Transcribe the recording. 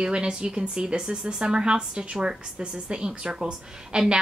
And as you can see, this is the Summerhouse Stitchworks, this is the Ink Circles, and now